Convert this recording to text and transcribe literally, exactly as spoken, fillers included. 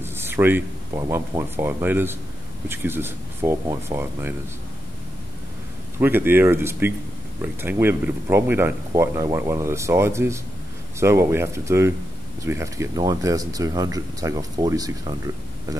It's three by one point five metres, which gives us four point five metres. To work out the area of this big rectangle, we have a bit of a problem. We don't quite know what one of the sides is. So what we have to do is we have to get nine thousand two hundred and take off forty-six hundred, and